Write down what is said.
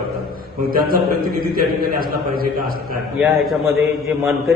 मग त्यांचा प्रतिनिधी त्या ठिकाणी असला पाहिजे का, असं काय? या ह्याच्यामध्ये जे मानकरी.